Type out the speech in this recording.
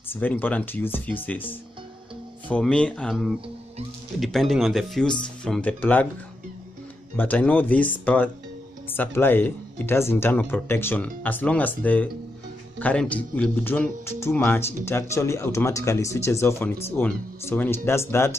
It's very important to use fuses. For me, I'm depending on the fuse from the plug, but I know this power supply, it has internal protection. As long as the current will be drawn too much, it actually automatically switches off on its own. So when it does that,